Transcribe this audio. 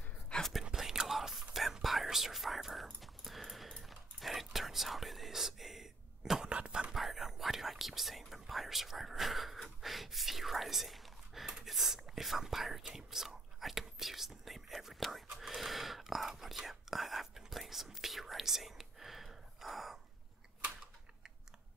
I've been playing a lot of Vampire Survivor, and it turns out it is a no, not Vampire. Uh, why do I keep saying Vampire Survivor? V Rising. It's a vampire game, so I confuse the name every time. Uh, but yeah, I have been playing some V Rising. Um,